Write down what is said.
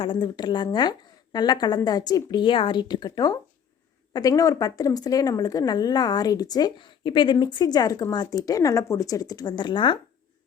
கலந்து விட்டுறலாங்க. நல்லா கலந்தாச்சு. இப்படியே ஆறிட்டுருக்கட்டும். பார்த்திங்கன்னா ஒரு 10 நிமிஷத்துலேயே நம்மளுக்கு நல்லா ஆறிடுச்சு. இப்போ இதை மிக்சி ஜாருக்கு மாற்றிட்டு நல்லா பொடிச்சு எடுத்துகிட்டு வந்துடலாம்.